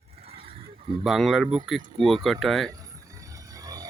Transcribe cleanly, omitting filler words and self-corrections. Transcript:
বাংলার বুকে কুয়াকাটায়।